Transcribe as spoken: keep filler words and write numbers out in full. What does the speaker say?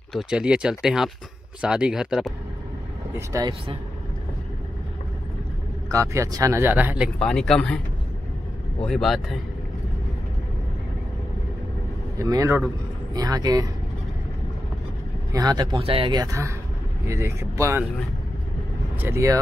तो चलिए चलते हैं आप शादी घर तरफ। इस टाइप से काफ़ी अच्छा नज़ारा है, लेकिन पानी कम है, वही बात है। ये मेन रोड यहाँ के यहाँ तक पहुँचाया गया था। ये देखिए बांध में। चलिए।